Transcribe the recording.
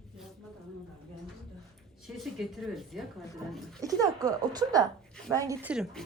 Şeyse getiriveririz ya kardelen. 2 dakika otur da ben getiririm.